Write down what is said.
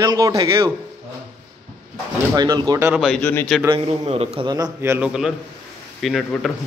Final coat है क्या ये? फाइनल कोट है। और भाई जो नीचे ड्राइंग रूम में हो रखा था ना yellow colour peanut butter,